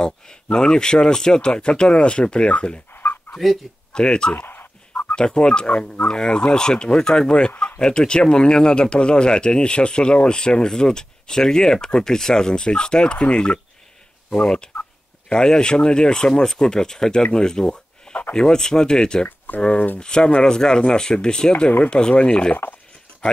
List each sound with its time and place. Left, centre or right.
0.0 s speech: centre
2.9 s dog: left
3.9 s speech: left
4.4 s fowl: left
5.1 s speech: left
19.2 s speech: left
19.6 s speech: left